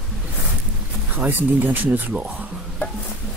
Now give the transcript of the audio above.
Reißen die ein ganz schönes Loch.